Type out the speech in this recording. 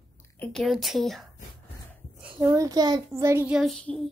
Guilty. Here we get Ready Yoshi.